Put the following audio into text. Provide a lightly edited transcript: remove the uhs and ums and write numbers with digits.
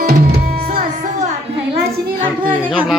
สวดสวดให้ราชินีลำเพลิน ยอมรับ